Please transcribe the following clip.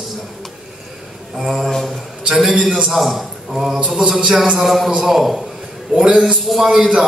저녁 있는 삶, 저도 정치하는 사람으로서 오랜 소망이자.